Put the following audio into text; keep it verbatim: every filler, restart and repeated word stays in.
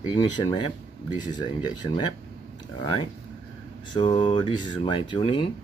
Ignition map. This is the injection map. Alright. So this is my tuning.